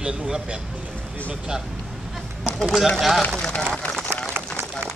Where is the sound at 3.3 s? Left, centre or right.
Centre.